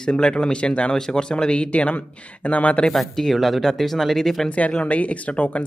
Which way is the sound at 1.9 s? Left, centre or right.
Left.